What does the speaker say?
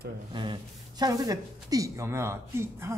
对。像这个地有没有？地它。